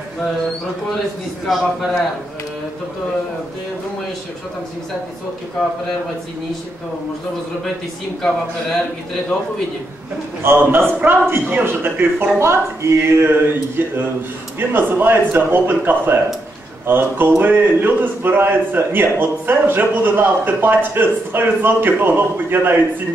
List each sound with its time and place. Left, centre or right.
1.4 s a man's voice: centre
10.4 s speech: right